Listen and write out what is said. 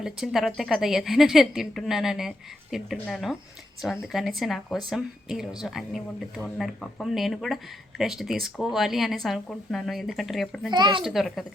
వచ్చిన తర్వాతే కదా ఏదైనా నేను తింటున్నాను. సో అందుకనేసి నా కోసం ఈరోజు అన్నీ వండుతూ ఉన్నారు. పాపం నేను కూడా రెస్ట్ తీసుకోవాలి అనేసి అనుకుంటున్నాను, ఎందుకంటే రేపటి నుంచి రెస్ట్ దొరకదు.